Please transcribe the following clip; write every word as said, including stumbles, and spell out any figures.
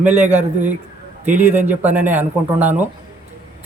MLA గారికి తెలియదని చెప్పనని అనుకుంటున్నాను.